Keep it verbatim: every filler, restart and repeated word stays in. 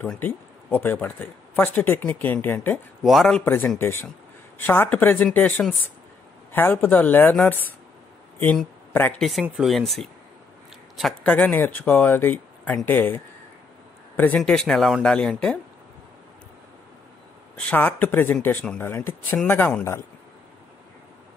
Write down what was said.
అనేటువంటి ఉపయోగపడతాయి. First technique ఏంటి అంటే oral presentation. Short presentations help the learners in practicing fluency. చక్కగా నేర్చుకోవాలి అంటే ప్రజెంటేషన్ ఎలా ఉండాలి అంటే షార్ట్ ప్రజెంటేషన్ ఉండాలి, అంటే చిన్నగా ఉండాలి.